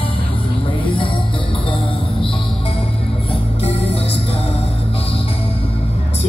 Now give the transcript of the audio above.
We made the cross, luckiest guys.